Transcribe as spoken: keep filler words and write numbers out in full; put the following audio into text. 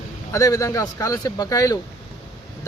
అదేవిధంగా స్కాలర్షిప్ బకాయిలు.